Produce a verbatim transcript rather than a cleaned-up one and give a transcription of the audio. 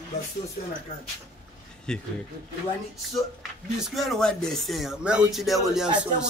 Basoso na kati. Wani so biscuit wa dessert, mais uti de kolia soso.